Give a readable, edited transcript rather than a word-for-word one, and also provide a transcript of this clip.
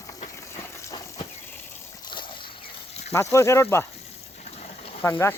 মাছ কই ফেরত বা? ফাঙ্গাস।